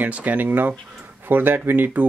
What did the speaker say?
And scanning now. For that we need to